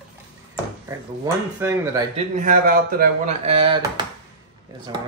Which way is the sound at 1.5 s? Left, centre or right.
Centre.